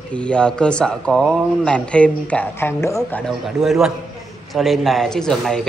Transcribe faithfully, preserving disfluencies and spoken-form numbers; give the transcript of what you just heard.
Thì uh, cơ sở có làm thêm cả thang đỡ cả đầu cả đuôi luôn, cho nên là chiếc giường này.